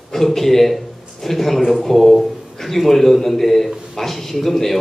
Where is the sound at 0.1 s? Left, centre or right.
Centre.